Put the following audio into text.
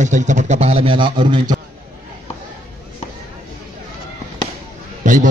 फटका पाहायला मिळाला अरुण यांच्या. काही.